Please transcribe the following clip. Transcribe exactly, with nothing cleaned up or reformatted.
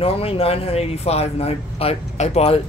Normally nine hundred eighty-five, and I, I, I bought it.